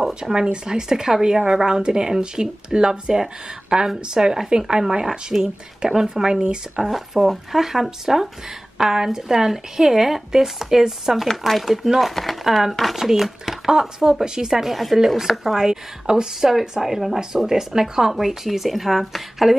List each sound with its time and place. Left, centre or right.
0.1 s speech: centre
6.9 s speech: centre
14.7 s speech: centre